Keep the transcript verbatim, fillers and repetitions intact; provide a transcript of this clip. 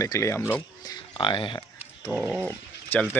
के लिए हम लोग आए हैं। तो चलते।